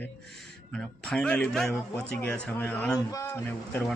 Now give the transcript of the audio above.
અને ફાઇનલી ભાઈ, હવે પહોંચી ગયા છે અમે આણંદ અને ઉતરવાનું.